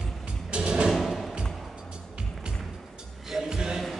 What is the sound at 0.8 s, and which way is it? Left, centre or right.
Music, centre.